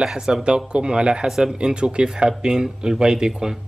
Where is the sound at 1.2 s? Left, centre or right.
Centre.